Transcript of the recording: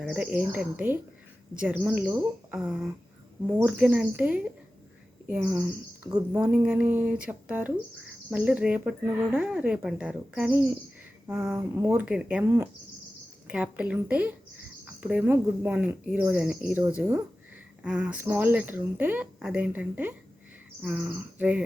కదా, ఏంటంటే జర్మన్లో మోర్గన్ అంటే గుడ్ మార్నింగ్ అని చెప్తారు, మళ్ళీ రేపటిని కూడా రేపు అంటారు. కానీ మోర్గన్ ఎం క్యాపిటల్ ఉంటే అప్పుడేమో గుడ్ మార్నింగ్ ఈరోజు అని, ఈరోజు స్మాల్ లెటర్ ఉంటే అదేంటంటే.